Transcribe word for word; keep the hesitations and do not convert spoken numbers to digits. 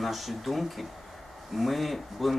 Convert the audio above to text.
Наші думки, ми будемо.